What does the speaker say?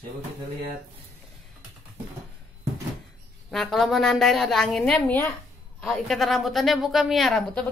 Coba kita lihat. Nah, kalau mau nandain ada anginnya, Mia, ikatan rambutannya buka, Mia, rambutnya.